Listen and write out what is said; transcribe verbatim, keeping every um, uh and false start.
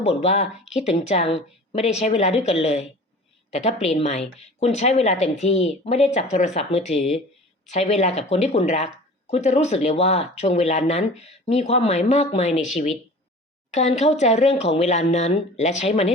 บ่นว่าคิดถึงจังไม่ได้ใช้เวลาด้วยกันเลย แต่ถ้าเปลี่ยนใหม่ คุณใช้เวลาเต็มที่ไม่ได้จับโทรศัพท์มือถือ ใช้เวลากับคนที่คุณรัก คุณจะรู้สึกเลยว่าช่วงเวลานั้นมีความหมายมากมายในชีวิต การเข้าใจเรื่องของเวลานั้นและใช้มันให้